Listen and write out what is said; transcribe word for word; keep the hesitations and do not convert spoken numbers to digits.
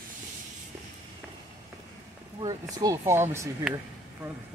We're at the School of Pharmacy here in front of the